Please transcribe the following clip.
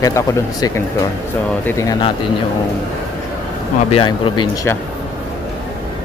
Kaya ako doon sa second floor. So titingnan natin yung mga biyaheng probinsya.